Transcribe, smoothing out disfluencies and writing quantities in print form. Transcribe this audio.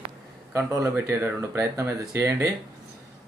కంట్రోల్లో పెట్టేటటువంటి ప్రయత్నం అయితే చేయండి.